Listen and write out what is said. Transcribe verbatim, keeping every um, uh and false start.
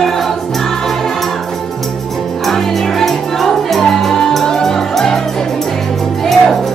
Girls night out. I mean, there ain't no doubt. Dance every day.